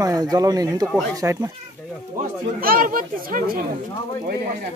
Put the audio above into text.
जलाउने नि त को साइडमा। अगरबत्ती छ।